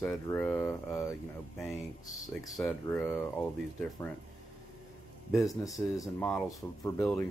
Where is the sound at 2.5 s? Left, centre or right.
Centre.